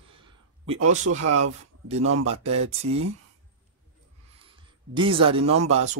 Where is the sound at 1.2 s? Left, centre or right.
Right.